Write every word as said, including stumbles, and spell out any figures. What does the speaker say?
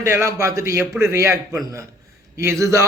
எல்லாம் பார்த்துட்டு எப்படி ரியாக்ட் பண்ண? இதுதான்.